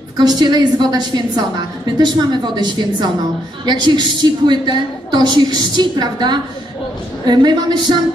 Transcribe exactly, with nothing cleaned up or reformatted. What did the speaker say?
W kościele jest woda święcona. My też mamy wodę święconą. Jak się chrzci płytę, to się chrzci, prawda? My mamy szampana.